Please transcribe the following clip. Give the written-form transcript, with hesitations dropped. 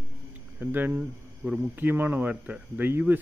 And then ஒரு முக்கியமான வார்த்தை, தயவு.